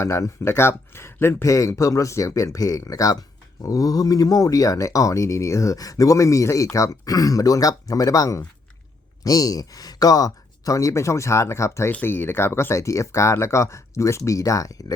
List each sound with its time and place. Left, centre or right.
0.0 s speech: left
11.9 s speech: left